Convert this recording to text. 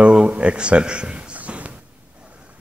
No exceptions.